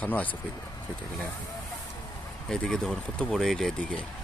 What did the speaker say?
আছে কইতে গেলে। এদিকে দেখুন কত বড় এরিয়া এদিকে।